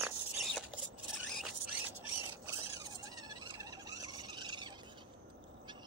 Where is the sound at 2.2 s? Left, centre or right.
Centre.